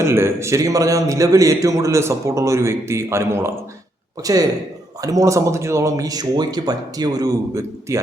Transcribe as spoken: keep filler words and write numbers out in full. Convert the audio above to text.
ശരിക്കും പറഞ്ഞാൽ നിലവിൽ ഏറ്റവും കൂടുതൽ സപ്പോർട്ടുള്ള ഒരു വ്യക്തി അനുമോളാണ്. പക്ഷേ അനുമോളെ സംബന്ധിച്ചിടത്തോളം ഈ ഷോയ്ക്ക് പറ്റിയ ഒരു വ്യക്തി.